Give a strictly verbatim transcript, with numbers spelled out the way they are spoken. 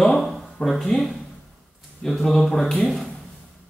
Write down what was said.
Do por aquí y otro do por aquí.